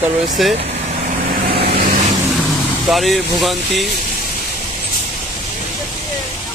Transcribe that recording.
রয়েছে, গাড়ির ভোগান্তি।